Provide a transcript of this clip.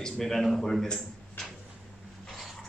Wir werden ihn holen müssen.